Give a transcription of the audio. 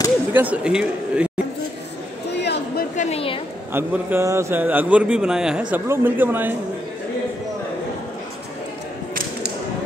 Because he तो ये अकबर का नहीं है। अकबर का शायद, अकबर भी बनाया है, सब लोग मिलके बनाए हैं।